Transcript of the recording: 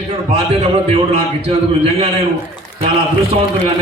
బాధ్యత కూడా దేవుడు నాకు ఇచ్చినందుకు నిజంగా నేను చాలా అదృష్టవంతులుగా.